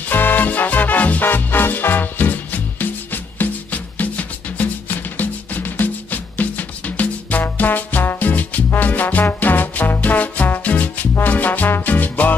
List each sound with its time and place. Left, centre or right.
0.1 s music: left